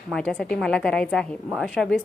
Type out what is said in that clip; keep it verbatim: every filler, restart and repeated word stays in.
माझ्यासाठी मला करायचं आहे. मग अशा वेळेस.